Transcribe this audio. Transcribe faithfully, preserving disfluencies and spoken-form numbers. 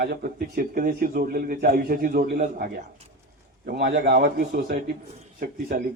माझ्या प्रत्येक शेतकऱ्याशी जोडलेली, त्याच्या आयुष्याशी जोडलेलाच भाग आहे. त्यामुळे माझ्या गावातली सोसायटी शक्तिशाली.